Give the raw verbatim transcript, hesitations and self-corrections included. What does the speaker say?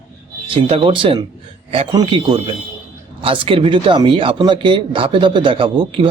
চিন্তা করছেন এখন কি করবেন? আজকের ভিডিওতে আমি আপনাকে ধাপে ধাপে দেখাবো কীভাবে।